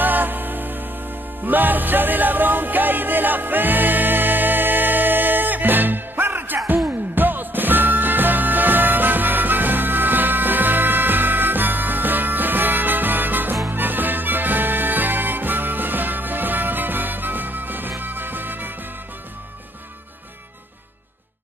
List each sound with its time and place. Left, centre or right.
0.0 s music: right